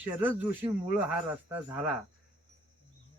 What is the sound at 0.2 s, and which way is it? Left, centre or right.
Speech, centre.